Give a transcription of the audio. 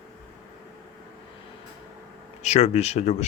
Що більше любиш?